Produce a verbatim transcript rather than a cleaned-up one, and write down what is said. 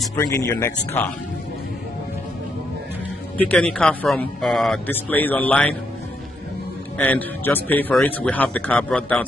Bring in your next car. Pick any car from uh, displays online and just pay for it. We have the car brought down.